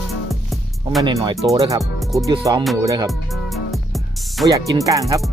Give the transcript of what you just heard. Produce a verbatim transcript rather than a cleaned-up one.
เพราะไม่หน่อยๆโตแล้วครับขุดอยู่สองมือเลยครับ ไม่อยากกินก้างครับ